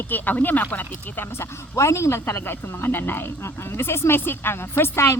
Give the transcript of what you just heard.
Oh, hindi man ako natikita. Basta warning lang talaga itong mga nanay. This is my first time.